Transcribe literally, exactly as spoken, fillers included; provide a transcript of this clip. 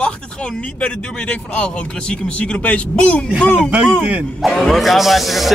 Wacht het gewoon niet bij de deur, maar je denkt van, oh, gewoon klassieke muziek en opeens boom, boom, boom. In. Oh, de camera is er weer.